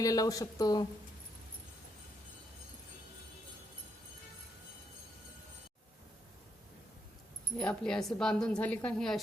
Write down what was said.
लावू शकतो. हे आपली अशी बांधून झाली का ही.